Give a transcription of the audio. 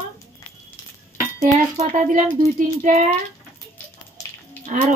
তেজপাতা দিলাম 2-3টা, আর।